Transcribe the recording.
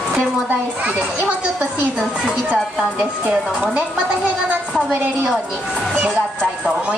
とても大好きで、ね、今ちょっとシーズン過ぎちゃったんですけれどもね、また日向夏食べれるように願ったいと思い